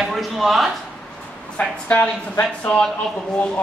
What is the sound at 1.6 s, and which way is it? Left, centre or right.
Speech, left.